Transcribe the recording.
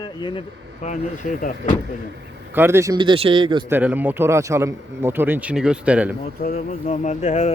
Yeni panel şey taktırdık hocam. Kardeşim, bir de şeyi gösterelim. Motoru açalım. Motorun içini gösterelim. Motorumuz normalde her